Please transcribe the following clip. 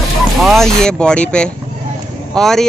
और ये बॉडी पे, और ये।